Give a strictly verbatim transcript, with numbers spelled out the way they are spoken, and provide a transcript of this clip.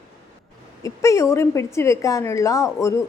ഇപ്പം യൂറിൻ പിടിച്ചു വെക്കാനുള്ള ഒരു.